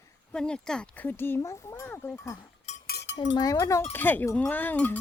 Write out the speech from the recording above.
บรรยากาศคือดีมาก ๆ เลยค่ะ เห็นไหมว่าน้องแกะอยู่ข้างล่าง